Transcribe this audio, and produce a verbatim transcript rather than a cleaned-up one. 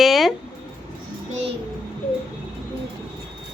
બે.